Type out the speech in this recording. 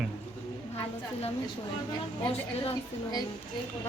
ভালো ছিলামই তো, কষ্টে রাখছিল অনেক।